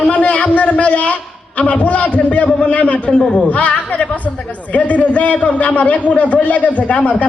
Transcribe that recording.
মানে আপনার মেয়া আমার পোলা ঠেন বিয়া বাবু না আমার ঠেন বাবু? হ্যাঁ, আপনারে পছন্দ করছে। গেদিরে যায় এখন আমার এক মুঠা জই লাগেছে আমার।